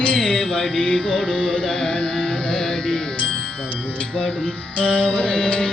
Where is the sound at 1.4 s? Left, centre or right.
Centre.